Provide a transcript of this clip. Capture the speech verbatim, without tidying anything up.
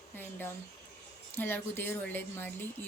And ಎಲ್ಲರಿಗೂ ದೇವ್ರು ಒಳ್ಳೇದು ಮಾಡಲಿ.